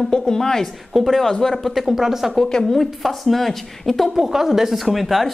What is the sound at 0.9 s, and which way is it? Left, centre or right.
Speech, centre.